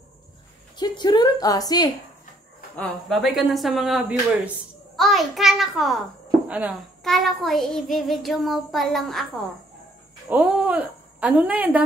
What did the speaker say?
Chit-chururut. Ah, see. Oh, babay ka na sa mga viewers. Oy, kala ko. Ano? Kala ko, i-video mo pa lang ako. Oh, ano na yan?